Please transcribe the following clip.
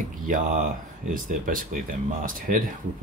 Yar is basically their masthead.